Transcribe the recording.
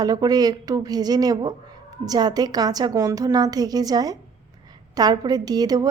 ভালো করে একটু ভেজে নেব যাতে কাঁচা গন্ধ না থেকে যায়। তারপরে দিয়ে দেবো।